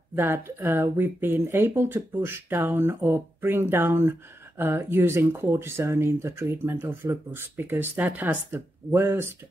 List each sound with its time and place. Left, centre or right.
0.1 s speech: right